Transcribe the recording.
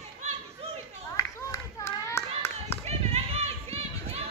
Dai, subito, eh! Insieme, raga, insieme!